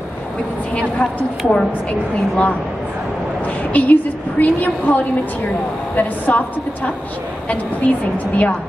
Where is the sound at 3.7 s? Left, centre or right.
Left.